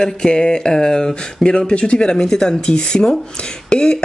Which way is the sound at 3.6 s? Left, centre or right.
Left.